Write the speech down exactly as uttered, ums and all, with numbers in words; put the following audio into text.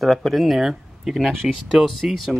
That I put in there, you can actually still see some.